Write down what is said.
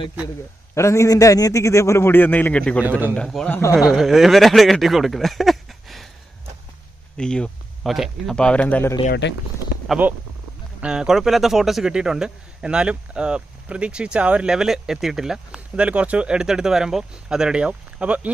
എടാ, നീ നിന്റെ അനിയത്തിക്ക് ഇതേപോലെ മുടി എന്തെങ്കിലും കെട്ടിക്കൊടുത്തിട്ടുണ്ടോ? ഇവരാണ് കെട്ടിക്കൊടുക്കണേ. അയ്യോ, ഓക്കെ. അപ്പോൾ അവരെന്തായാലും റെഡി ആവട്ടെ. അപ്പോൾ കുഴപ്പമില്ലാത്ത ഫോട്ടോസ് കിട്ടിയിട്ടുണ്ട്. എന്നാലും പ്രതീക്ഷിച്ച ആ ഒരു ലെവല് എത്തിയിട്ടില്ല. എന്തായാലും കുറച്ച് എടുത്തെടുത്ത് വരുമ്പോൾ അത് റെഡിയാവും. അപ്പോൾ.